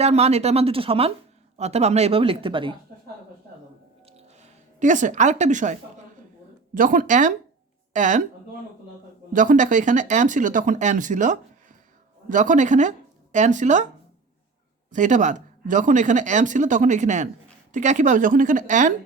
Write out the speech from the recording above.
এটার মান, এটার মান দুটো সমান, অতএব আমরা এভাবে লিখতে পারি। ঠিক আছে? আরেকটা বিষয়, যখন এম এন, যখন দেখো এখানে এম ছিল তখন এন ছিল, যখন এখানে এন ছিল এটা বাদ, যখন এখানে এম ছিল তখন এখানে এন, ঠিক একইভাবে যখন এখানে এন।